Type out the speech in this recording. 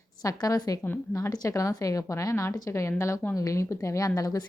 சர்க்கரை சேர்க்கணும். நாட்டு சர்க்கரை தான் சேர்க்க போகிறேன். நாட்டு சர்க்கரை எந்த அளவுக்கு உங்களுக்கு இனிப்பு தேவையோ அந்த அளவுக்கு.